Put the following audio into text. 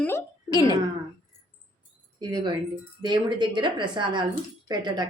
గిన్నెలు. ఇదిగోండి, దేవుడి దగ్గర ప్రసాదాలు పెట్టడం.